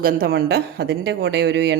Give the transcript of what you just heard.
സുഗന്ധമുണ്ട്. അതിന്റെ കൂടെ ഒരു